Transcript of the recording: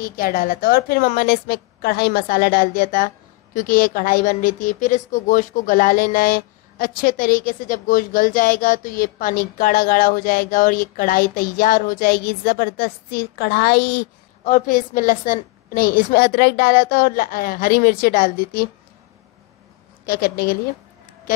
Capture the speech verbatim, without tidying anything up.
क्या डाला था। और फिर मम्मा ने इसमें कढ़ाई मसाला डाल दिया था क्योंकि ये कढ़ाई बन रही थी। फिर इसको गोश्त को गला लेना है अच्छे तरीके से। जब गोश्त गल जाएगा तो ये पानी गाढ़ा गाढ़ा हो जाएगा और ये कढ़ाई तैयार हो जाएगी, ज़बरदस्ती कढ़ाई। और फिर इसमें लहसुन नहीं, इसमें अदरक डाला था और हरी मिर्ची डाल दी थी। क्या करने के लिए। क्या।